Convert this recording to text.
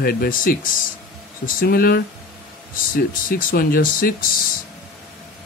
By 6. So similar, 6 1 just 6.